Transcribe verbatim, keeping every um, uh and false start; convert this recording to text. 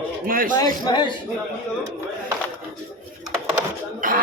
Mahesh Mahesh.